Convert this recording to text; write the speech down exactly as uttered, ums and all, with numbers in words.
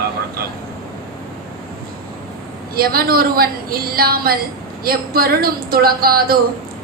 வபரகாத்துஹு. எவனொருவன் இல்லாமல் எப்பொருளும் துலங்காதோ.